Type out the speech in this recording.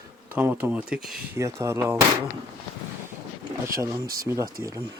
Tam otomatik yatarlı aldı. Açalım, bismillah diyelim.